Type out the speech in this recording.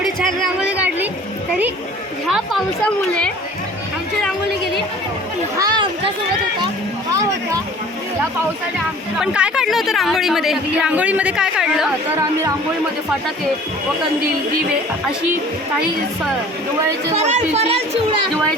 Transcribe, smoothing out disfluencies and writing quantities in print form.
एवढी छान रांगोळी काढली तरी ह्या पावसामुळे आमची रांगोळी गेली. हा आमच्यासोबत होता, हा होता. या पावसाने आमच्या पण काय काढलं होतं रांगोळीमध्ये? रांगोळीमध्ये काय काढलं? तर आम्ही रांगोळीमध्ये फटाके व कंदील, दिवे अशी काही दिवाळीच्या गोष्टींची फराळ, चिवडा. दिवाळी.